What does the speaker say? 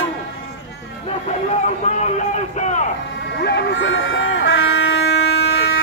נתניהו, מה עוללת? לנו ולך!